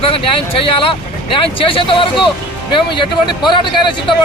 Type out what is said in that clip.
న్యాయం చేయాలా? న్యాయం చేసేంత వరకు మేము ఎటువంటి పోరాటకైనా సిద్ధపడి.